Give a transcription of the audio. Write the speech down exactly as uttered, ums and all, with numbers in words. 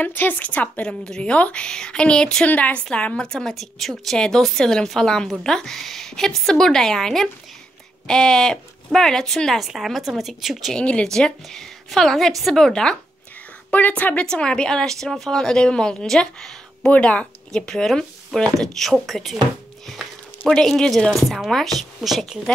Test kitaplarım duruyor. Hani tüm dersler, matematik, Türkçe, dosyalarım falan burada. Hepsi burada yani. Ee, böyle tüm dersler, matematik, Türkçe, İngilizce falan hepsi burada. Burada tabletim var. Bir araştırma falan ödevim olunca burada yapıyorum. Burada çok kötüyüm. Burada İngilizce dosyam var. Bu şekilde.